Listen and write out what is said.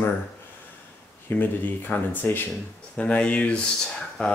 Humidity condensation. Then I used